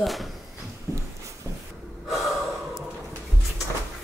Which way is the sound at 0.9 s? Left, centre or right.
Right.